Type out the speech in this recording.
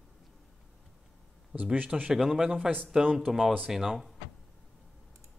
Os bichos estão chegando, mas não faz tanto mal assim, não.